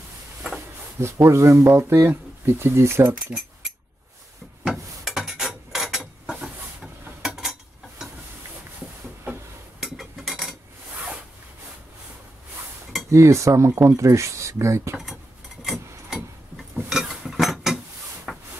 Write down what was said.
Используем болты пятидесятки. И самоконтрящиеся гайки.